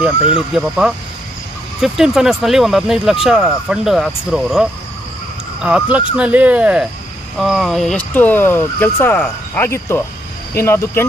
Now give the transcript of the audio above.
ಅಂತ ಹೇಳಿದ್ಗೆ ಪಾಪ 15 ಫೈನಾನ್ಸ್ನಲ್ಲಿ ಒಂದು 15 ಲಕ್ಷ ಫಂಡ್ ಹಾಕ್ಸಿದ್ರು ಅವರು. ಆ 10 ಲಕ್ಷನಲ್ಲಿ ಎಷ್ಟು ಕೆಲಸ ಆಗಿತ್ತು, ಇನ್ನು ಅದು.